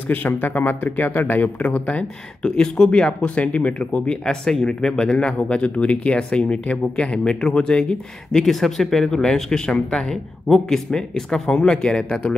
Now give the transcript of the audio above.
की क्षमता का मात्रक क्या होता है, डायोप्टर होता है। तो इसको भी आपको सेंटीमीटर को भी एसआई यूनिट में बदलना होगा। जो दूरी की एसआई यूनिट है वो क्या है, मीटर हो जाएगी। देखिए सबसे पहले तो लेंस की क्षमता है वो किस में, इसका फॉर्मूला क्या रहता है, तो।